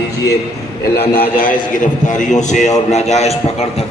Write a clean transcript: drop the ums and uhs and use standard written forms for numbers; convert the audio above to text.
दीजिए। अल्लाह नाजायज़ गिरफ़्तारियों से और नाजायज़ पकड़।